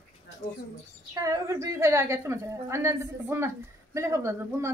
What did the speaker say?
Ha, olsun. He, öbür büyük helal getirmedi. Annem dedi ki bunlar, Melek abla dedi, bunlar.